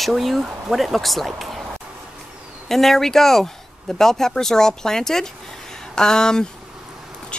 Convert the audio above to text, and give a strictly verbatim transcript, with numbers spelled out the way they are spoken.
Show you what it looks like. And there we go. The bell peppers are all planted. Um,